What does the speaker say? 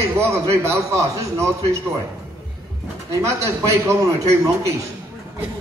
He's walking through Belfast. This is not a true story. And he met this boy coming with two monkeys.